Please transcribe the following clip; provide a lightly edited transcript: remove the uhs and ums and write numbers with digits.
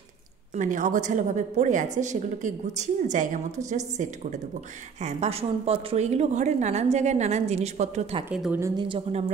মানে অগোছালোভাবে পড়ে আছে, সেগুলোকে গুছিয়ে জায়গা মতো জাস্ট সেট করে দেবো। হ্যাঁ, বাসনপত্র এগুলো ঘরে নানান জায়গায় নানান জিনিসপত্র থাকে। দৈনন্দিন যখন আমরা